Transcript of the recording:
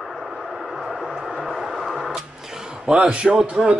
Voilà, je suis en train